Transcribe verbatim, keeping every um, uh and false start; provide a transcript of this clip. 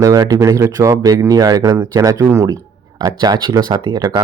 টিফিনে ছিল চপ, বেগনি আর এখানে চেনাচুর, মুড়ি আর চা ছিল সাথে। একটা।